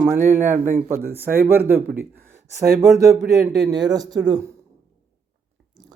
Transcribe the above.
Money laundering పద్ధతి. Cyber దోపిడీ. Cyber దోపిడీ అంటే నేరస్తుడు.